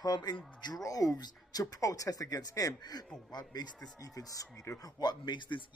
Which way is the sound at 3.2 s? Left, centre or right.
Left.